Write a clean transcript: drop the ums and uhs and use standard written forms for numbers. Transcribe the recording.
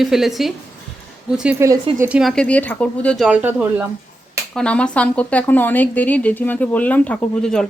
গুছিয়ে ফেলেছি। জেঠিমাকে দিয়ে ঠাকুর পুজোর জলটা ধরলাম, কারণ আমার স্নান করতে এখনও অনেক দেরি। জেঠিমাকে বললাম ঠাকুর পুজোর জল।